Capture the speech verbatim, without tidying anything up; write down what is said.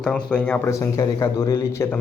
તો અહીંયા આપણે સંખ્યા રેખા દોરેલી છે. તમે.